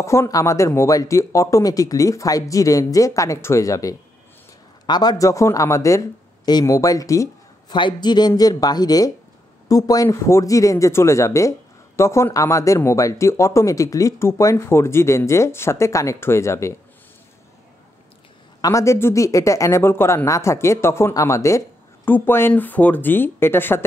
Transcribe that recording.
তখন আমাদের মোবাইলটি অটোমেটিকলি 5G রেঞ্জে কানেক্ট হয়ে যাবে। আবার যখন আমাদের এই মোবাইলটি 5G রেঞ্জের বাহিরে 2.4G রেঞ্জে চলে যাবে, তখন আমাদের মোবাইলটি অটোমেটিকলি 2.4G রেঞ্জের সাথে কানেক্ট হয়ে যাবে। আমাদের যদি এটা এনেবল করা না থাকে, তখন আমাদের 2.4G এটার সাথে।